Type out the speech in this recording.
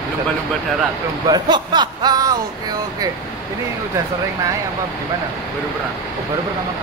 Lumba-lumba darat. Lumba. Oke. Ini udah sering naik apa gimana? Baru pernah. Oh, baru pertama.